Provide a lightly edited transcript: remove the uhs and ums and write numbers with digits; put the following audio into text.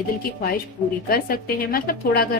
दिल की ख्वाहिश पूरी कर सकते हैं। मतलब थोड़ा अगर।